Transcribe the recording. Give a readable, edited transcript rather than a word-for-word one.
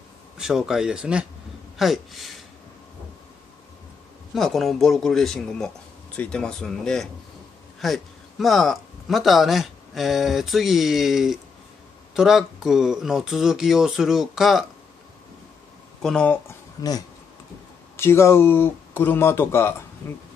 紹介ですね。はい。まあ、このボルクルレーシングもついてますんで、はい。まあ、またね、次、トラックの続きをするか、このね、違う車とか。